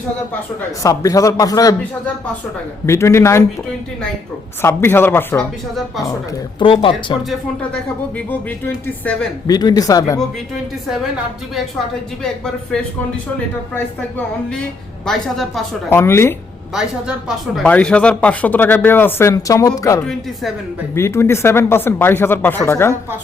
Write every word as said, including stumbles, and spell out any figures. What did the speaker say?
হাজার পাঁচশো টাকা। ছাব্বিশ হাজার পাঁচশো টাকা। ছাব্বিশ হাজার পাঁচশো টাকা। V twenty nine. V twenty nine pro. ছাব্বিশ হাজার পাঁচশো। ছাব্বিশ হাজার পাঁচশো টাকা। প্রো পাচ্ছেন। এরপর যে ফোনটা দেখাবো, Vivo V twenty seven. V twenty seven. Vivo V twenty seven, আট জিবি একশো আঠাশ জিবি, একবারে ফ্রেশ কন্ডিশন। এটার প্রাইস থাকবে অনলি বাইশ হাজার পাঁচশো টাকা। অনলি বাইশ হাজার পাঁচশো টাকা। বাইশ হাজার পাঁচশো টাকা পেয়ে যাচ্ছেন, চমৎকার। টোয়েন্টি সেভেন ভাই। V twenty seven পাচ্ছেন বাইশ হাজার পাঁচশো টাকা।